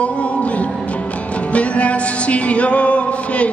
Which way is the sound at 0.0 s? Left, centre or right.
Left.